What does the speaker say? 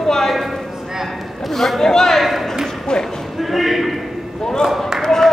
Away. Everybody, he's quick.